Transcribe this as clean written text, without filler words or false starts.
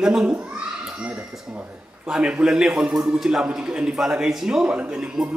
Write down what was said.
Nga nangu. Ndax nooy def, qu'est-ce qu'on va faire? Waaw, mais bu la neexoon boo dugg ci làmb ji nga indi Balla Gaye Junior wala nga indi Modou.